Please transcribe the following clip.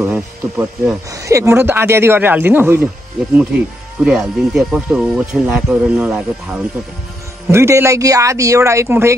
यस्तो पर्छ। एक मुठो त आधी आधी गरेर हालिदिनु। होइन, एक मुठी पुरै हालिदिनु, त्यहाँ कस्तो ओछ्यान लगाएको र नलाएको थाहा हुन्छ त। दुइटैलाई कि आधी, एउटा एक मुठो।